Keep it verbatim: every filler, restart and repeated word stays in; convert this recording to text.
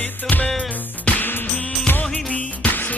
में। मोहिनी।